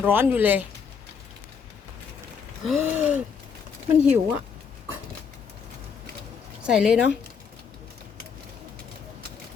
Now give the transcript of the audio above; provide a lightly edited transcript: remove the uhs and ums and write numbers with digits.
ร้อนอยู่เลย มันหิวอะ ใส่เลยเนาะ